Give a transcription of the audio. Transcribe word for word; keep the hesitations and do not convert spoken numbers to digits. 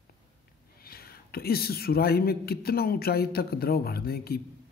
तो इस सुराही में कितना ऊंचाई तक द्रव भर दें कि।